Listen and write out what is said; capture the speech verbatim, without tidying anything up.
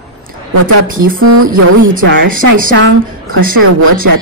我的皮肤有一点儿晒伤，可是我觉。